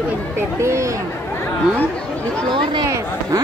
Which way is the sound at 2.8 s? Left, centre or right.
Right.